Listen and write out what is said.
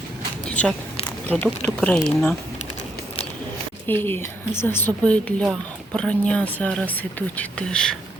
Дівчат, продукт Україна. І засоби для прання зараз ідуть теж.